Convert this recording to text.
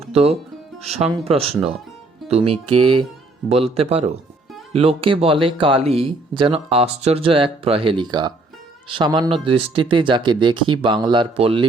তো সংপ্রশ্ন, তুমি কে বলতে পারো? লোকে বলে কালী যেন আশ্চর্য এক প্রহেলিকা। সামান্য দৃষ্টিতে যাকে দেখি বাংলার পল্লী।